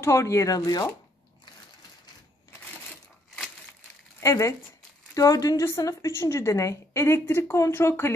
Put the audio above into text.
Motor yer alıyor. Evet. 4. sınıf 3. deney. Elektrik kontrol.